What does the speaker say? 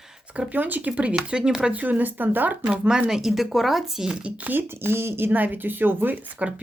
Скорпіончики, привіт! Сьогодні працюю нестандартно. В мене і декорації, і кіт, і навіть ось ви.